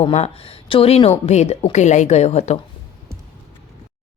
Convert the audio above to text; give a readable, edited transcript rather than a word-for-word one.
ચોરીનો ભેદ ઉકેલાઈ ગયો હતો.